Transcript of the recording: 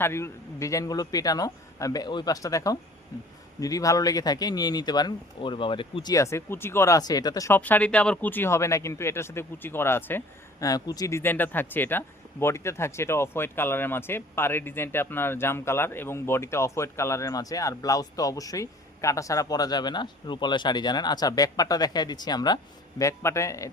শাড়ির ডিজাইনগুলো পেটানো। ওই পাশটা দেখাও। যদি ভালো লেগে থাকে নিয়ে নিতে পারেন। ওরে বাবারে, কুচি আছে, কুচি করা আছে এটাতে। সব শাড়িতে আবার কুচি হবে না, কিন্তু এটার সাথে কুচি করা আছে। কুচি ডিজাইনটা থাকছে এটা, বডিতে থাকছে এটা অফ হোয়াইট কালারের মাঝে, পাড়ের ডিজাইনটা আপনার জাম কালার এবং বডিতে অফ হোয়াইট কালারের মাঝে। আর ব্লাউজ তো অবশ্যই কাটা ছাড়া পরা যাবে না, রূপালয় শাড়ি জানেন। আচ্ছা, ব্যাক পার্টটা দেখাই দিচ্ছি আমরা। ব্যাক পার্টে।